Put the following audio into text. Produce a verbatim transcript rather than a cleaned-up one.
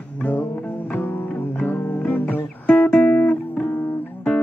No, no, no, no.